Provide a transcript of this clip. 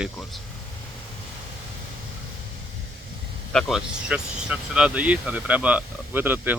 Корсика. Так ось, щоб сюди доїхати, треба витратити.